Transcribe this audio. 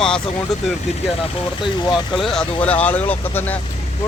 മാസം കൊണ്ട് തീർത്തിരിക്കുകയാണ്. അപ്പോൾ ഇവിടുത്തെ യുവാക്കൾ അതുപോലെ ആളുകളൊക്കെ തന്നെ.